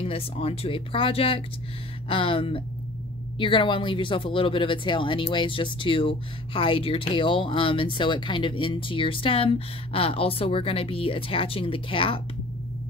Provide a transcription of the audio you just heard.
This onto a project. You're going to want to leave yourself a little bit of a tail anyways, just to hide your tail and sew it kind of into your stem. Also, we're going to be attaching the cap.